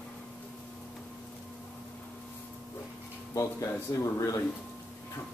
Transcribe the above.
Both guys, they were really.